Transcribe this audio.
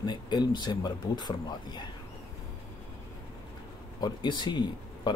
अपने इल्म से मरबूत फरमा दिया है और इसी पर।